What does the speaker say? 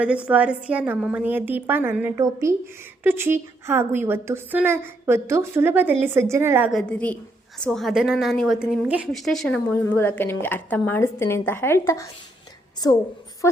ಸ್ವಾರಸ್ಯ, ನಮ್ಮ ಮನೆಯ ದೀಪ, ನನ್ನ ಟೋಪಿ, ರುಚಿ ಹಾಗೂ ಇವತ್ತು ಸುಲಭದಲ್ಲಿ ಸಜ್ಜನರಾಗದಿರಿ. ಸೊ ಅದನ್ನು ನಾನು ಇವತ್ತು ನಿಮಗೆ ವಿಶ್ಲೇಷಣೆ ಮೂಲಕ ನಿಮಗೆ ಅರ್ಥ ಮಾಡಿಸ್ತೀನಿ ಅಂತ ಹೇಳ್ತಾ, ಸೊ.